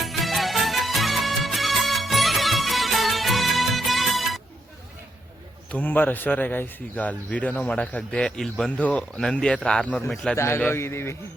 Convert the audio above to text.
ತುಂಬ ರಶ್ ಅವ್ರೆ ಗೈಸ್. ಈಗ ಅಲ್ಲಿ ವೀಡಿಯೋನೂ ಮಾಡೋಕ್ಕಾಗದೆ ಇಲ್ಲಿ ಬಂದು ನಂದಿ ಹತ್ರ 600 ಮೆಟ್ಲಾದ್ಮೇಲೆ. ಹೋಗಿದ್ದೀವಿ.